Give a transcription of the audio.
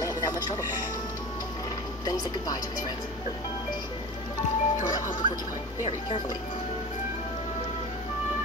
Land without much trouble. Then he said goodbye to his friends. Kona hugged the porcupine very carefully.